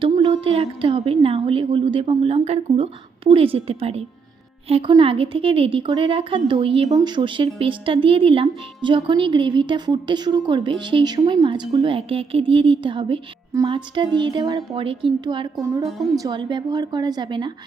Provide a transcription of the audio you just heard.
লোতে রাখতে হবে, না হলে হলুদ এবং লঙ্কার গুঁড়ো পুড়ে যেতে পারে। এখন আগে থেকে রেডি করে রাখা দই এবং সর্ষের পেস্টটা দিয়ে দিলাম। যখনই গ্রেভিটা ফুটতে শুরু করবে সেই সময় মাছগুলো একে একে দিয়ে দিতে হবে। মাছটা দিয়ে দেওয়ার পরে কিন্তু আর কোনো রকম জল ব্যবহার করা যাবে না।